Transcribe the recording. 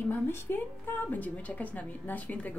I mamy święta, będziemy czekać na świętego.